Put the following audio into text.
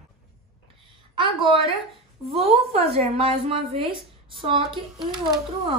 Agora, vou fazer mais uma vez, só que em outro ângulo.